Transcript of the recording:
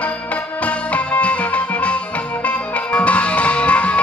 (no speech)